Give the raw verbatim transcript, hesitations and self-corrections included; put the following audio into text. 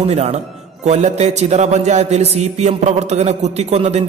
മൂന്നിനാണ്. കൊല്ലത്തെ ചിതറ പഞ്ചായത്തിൽ C P M പ്രവർത്തകനെ കുത്തിക്കൊന്നതിന്റെ.